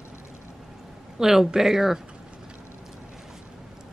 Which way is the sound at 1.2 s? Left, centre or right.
Centre.